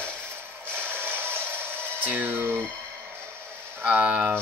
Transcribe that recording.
To